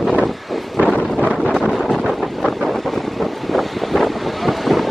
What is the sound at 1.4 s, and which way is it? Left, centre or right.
Wind noise, centre.